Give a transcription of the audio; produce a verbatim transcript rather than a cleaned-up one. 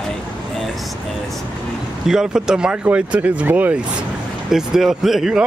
S S E. You gotta put the microwave to his voice. It's still there.